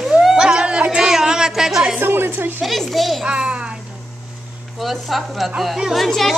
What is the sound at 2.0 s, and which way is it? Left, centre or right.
Speech, right.